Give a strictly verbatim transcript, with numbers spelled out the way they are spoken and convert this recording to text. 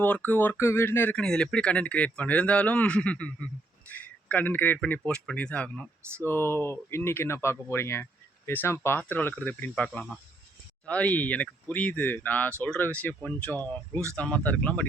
Work work வீடுன்னு இருக்குன்னு இதில் எப்படி கண்டென்ட் க்ரியேட் பண்ண? இருந்தாலும் கண்டென்ட் க்ரியேட் பண்ணி போஸ்ட் பண்ணி தான் ஆகணும். ஸோ இன்றைக்கி என்ன பார்க்க போகிறீங்க? பேசாமல் பாத்திரம் விளக்குறது எப்படின்னு பார்க்கலாமா? சாரி, எனக்கு புரியுது, நான் சொல்கிற விஷயம் கொஞ்சம் லூசுத்தனமாக தான் இருக்கலாம். பட்.